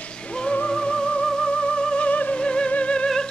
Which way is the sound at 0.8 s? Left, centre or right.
Left.